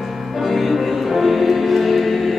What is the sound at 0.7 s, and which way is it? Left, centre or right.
Music, centre.